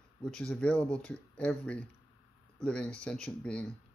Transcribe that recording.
which is available to every living sentient being.